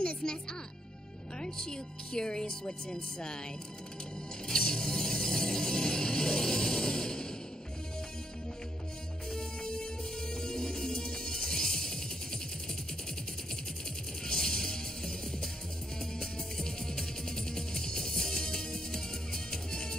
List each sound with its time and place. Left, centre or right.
0.0 s speech: centre
4.5 s music: centre
9.3 s music: centre
14.2 s music: centre